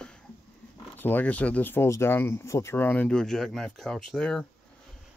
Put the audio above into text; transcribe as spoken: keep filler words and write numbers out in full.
So like I said, this folds down, flips around into a jackknife couch there.